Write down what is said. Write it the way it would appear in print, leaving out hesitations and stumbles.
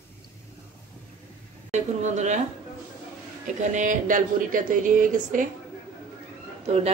দেখুন বন্ধুরা, এখানে ডালপুরিটা তৈরি হয়ে গেছে। তো।